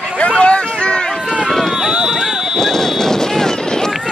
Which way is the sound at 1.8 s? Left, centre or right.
Centre.